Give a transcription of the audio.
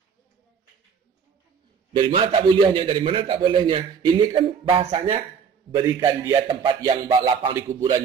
Dari mana tak bolehnya? Dari mana tak bolehnya? Ini kan bahasanya berikan dia tempat yang lapang di kuburan.